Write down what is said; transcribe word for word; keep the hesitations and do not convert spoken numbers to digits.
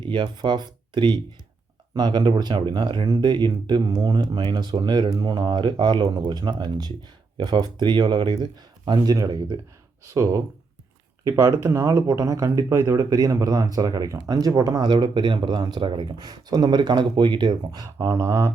F of three நான் கண்டுபிடிச்சேன் அப்படின்னா ரெண்டு இன்ட்டு மூணு மைனஸ் ஒன்று, ரெண்டு மூணு ஆறு, ஆறில் ஒன்று போச்சுன்னா அஞ்சு. F of three எவ்வளோ கிடைக்குது? அஞ்சுன்னு கிடைக்குது. ஸோ இப்போ அடுத்து நாலு போட்டோன்னா கண்டிப்பாக இதை விட பெரிய நம்பர் தான் ஆன்சராக கிடைக்கும். அஞ்சு போட்டோன்னா அதை விட பெரிய நம்பர் தான் ஆன்சராக கிடைக்கும். ஸோ இந்த மாதிரி கணக்கு போய்கிட்டே இருக்கும். ஆனால்.